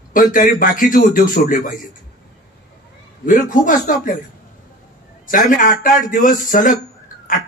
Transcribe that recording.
पण त्यांनी बाकीचे उद्योग सोडले पाहिजेत. वेळ खूप असतो आपल्याकडे साहेब. मी 8-8 दिवस सलग.